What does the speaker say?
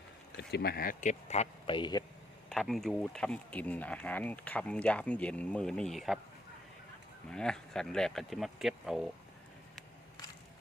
ก็จะมาหาเก็บผักไปเฮ็ดทำอยู่ทำกินอาหารค่ำยามเย็นมื้อนี้ครับ มาขั้นแรกก็จะมาเก็บเอา